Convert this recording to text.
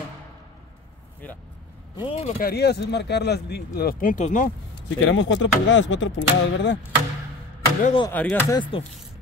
Mira, tú lo que harías es marcar los puntos, ¿no? Si queremos 4 pulgadas, 4 pulgadas, ¿verdad? Y luego harías esto.